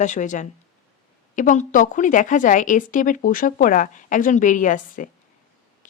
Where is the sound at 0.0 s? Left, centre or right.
Left.